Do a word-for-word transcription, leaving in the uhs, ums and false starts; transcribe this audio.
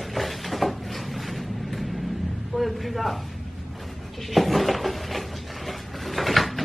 我也不知道这是什么。